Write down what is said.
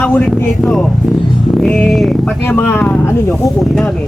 Ulit dito, eh, pati ang mga ano nyo, kukunin namin.